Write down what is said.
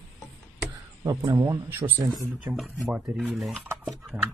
Îl punem on și o să introducem bateriile în.